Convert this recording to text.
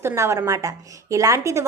అనమాట. ఇలాంటిది.